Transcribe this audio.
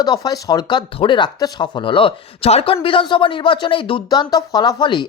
দফায় সরকার ধরে রাখতে সফল হলো। ঝাড়খণ্ড বিধানসভা নির্বাচনে এই দুর্দান্ত ফলাফলই।